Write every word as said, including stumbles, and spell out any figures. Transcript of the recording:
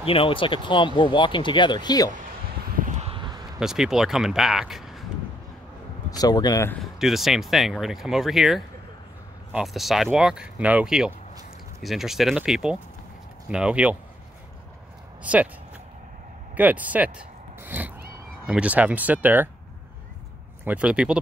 You know, it's like a calm, we're walking together. Heel. Those people are coming back. So we're gonna do the same thing. We're gonna come over here, off the sidewalk. No, heel. He's interested in the people. No, heel. Sit. Good, sit. And we just have him sit there. Wait for the people to